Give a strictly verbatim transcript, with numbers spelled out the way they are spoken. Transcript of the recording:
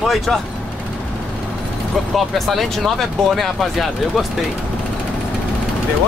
Noite, ó. Ficou top. Essa lente nova é boa, né, rapaziada? Eu gostei. Deu.